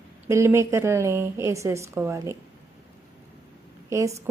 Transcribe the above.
Mill మేకర్లని వేసేసుకోవాలి.